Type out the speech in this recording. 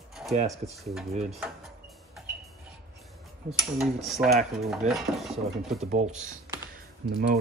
Gasket's still good. Just gonna leave it slack a little bit so I can put the bolts in the motor.